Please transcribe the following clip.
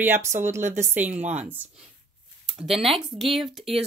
Absolutely the same ones. The next gift is